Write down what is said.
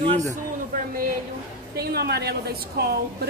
No azul, no vermelho, tem no amarelo da Skol.